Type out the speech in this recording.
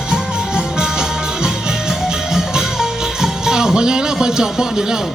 อ้าว พ่อใหญ่เราไปเจาะเปาะนี่แล้ว